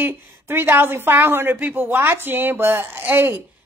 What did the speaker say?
3,500 people watching, but hey,